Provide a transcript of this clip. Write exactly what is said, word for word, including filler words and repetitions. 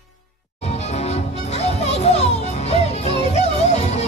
I'm not home. Where are you?